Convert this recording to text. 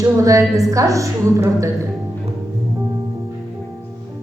Нічого навіть не скажеш у виправдання?